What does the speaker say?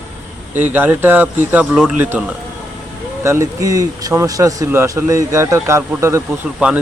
এই গাড়িটা pick up load নিত না, তাহলে কি সমস্যা ছিল? আসলে এই গাড়িটার কার্বোরেটরে প্রচুর পানি।